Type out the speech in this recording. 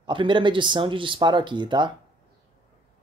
A primeira medição de disparo aqui, tá?